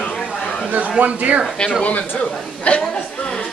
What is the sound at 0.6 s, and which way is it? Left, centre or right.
Speech, right.